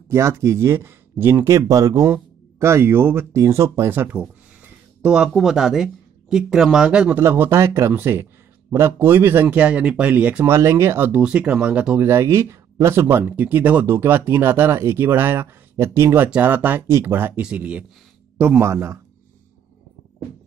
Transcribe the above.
ज्ञात कीजिए जिनके वर्गों का योग 365 हो। तो आपको बता दें कि क्रमांगत मतलब होता है क्रम से, मतलब कोई भी संख्या यानी पहली x मान लेंगे और दूसरी क्रमांगत हो जाएगी +1, क्योंकि देखो 2 के बाद 3 आता है ना, एक ही बढ़ाया, या 3 के बाद 4 आता है, एक बढ़ा, इसीलिए तो माना।